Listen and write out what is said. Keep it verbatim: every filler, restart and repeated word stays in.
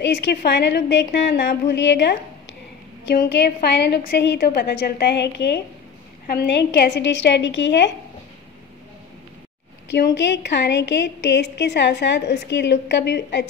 इसकी final look देखना ना भूलिएगा, क्योंकि फ़ाइनल लुक से ही तो पता चलता है कि हमने कैसी डिश रेडी की है, क्योंकि खाने के टेस्ट के साथ साथ उसकी लुक का भी।